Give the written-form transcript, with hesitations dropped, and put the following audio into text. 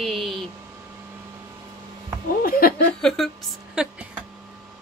Oops.